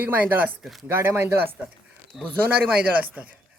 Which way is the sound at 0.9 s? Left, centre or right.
Right.